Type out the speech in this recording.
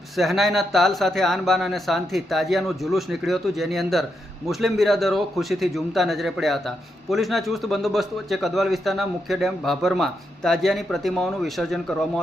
શહેનાઈના તાલ સાથે આન બાન અને શાનથી તાજિયાનું જુલુસ નીકળ્યું હતું, જેની અંદર મુસ્લિમ બિરાદરો ખુશીથી ઝૂમતા નજરે પડ્યા હતા. પોલીસના ચુસ્ત બંદોબસ્ત વચ્ચે કદવાલ વિસ્તારના મુખ્ય ડેમ ભાભરમાં તાજિયાની પ્રતિમાઓનું વિસર્જન કરવામાં.